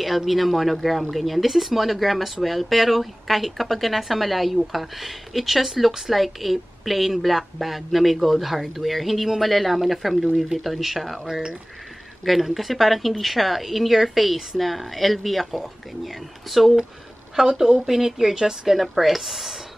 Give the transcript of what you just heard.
LV na monogram, ganyan. This is monogram as well, pero kahit kapag ka nasa malayo ka, it just looks like a plain black bag na may gold hardware. Hindi mo malalaman na from Louis Vuitton siya or ganon. Kasi parang hindi siya in your face na LV ako, ganyan. So, how to open it, you're just gonna press.